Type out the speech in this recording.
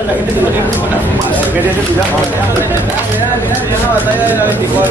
La gente.